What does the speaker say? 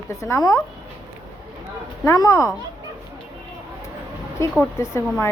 করতেছে? নামো নামো, কি করতেছে হুমায়রা?